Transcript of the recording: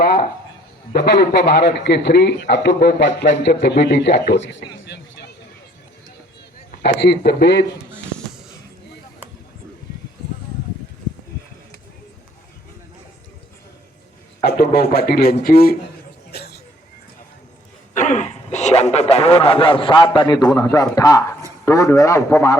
Double उपमहाराष्ट्र केसरी अतुलभाऊ पाटलांच्या तब्येतीची आठवण येते. अशी तब्येत अतुलभाऊ पाटील यांची शांतता. 2007 आणि 2010 दोन वेळा उपमहाराष्ट्र.